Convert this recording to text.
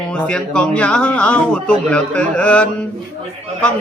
เสียงกลองยาวตุ้มแล้วเตือน ฟัง